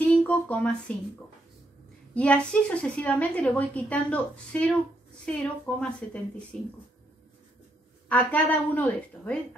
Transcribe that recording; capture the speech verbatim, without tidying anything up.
cinco coma cinco. Y así sucesivamente le voy quitando cero, cero coma setenta y cinco a cada uno de estos, ¿ves?